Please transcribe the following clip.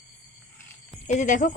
এই যে দেখো।